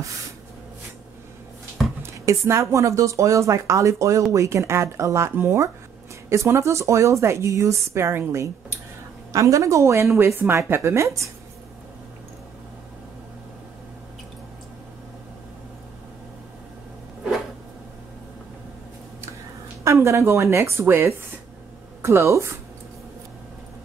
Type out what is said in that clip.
It's not one of those oils like olive oil where you can add a lot more. It's one of those oils that you use sparingly. I'm gonna go in with my peppermint. I'm gonna go in next with clove.